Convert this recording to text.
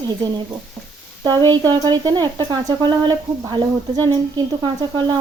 ভেজে নেব। তবে এই তরকারিতে না একটা কাঁচা কলা হলে খুব ভালো হতো জানেন, কিন্তু কাঁচা কলা।